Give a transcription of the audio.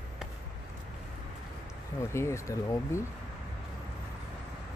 So here is the lobby.